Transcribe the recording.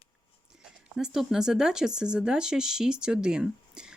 Наступна задача – це задача 6.1.